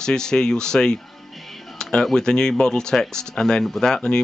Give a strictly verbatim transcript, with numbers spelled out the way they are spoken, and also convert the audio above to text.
Here you'll see uh, with the new model text and then without the new